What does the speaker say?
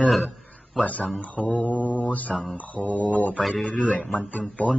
อ ว่าสังโฆ สังโฆ ไปเรื่อยๆ มันตึงป๊น